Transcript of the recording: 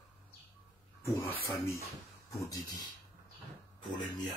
Pour ma famille, pour Didi, pour les miens.